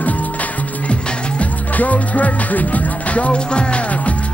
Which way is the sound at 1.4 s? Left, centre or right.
Left.